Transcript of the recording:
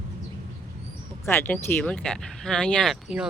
โอกาสจั่งซี้มันก็หายากพี่น้อง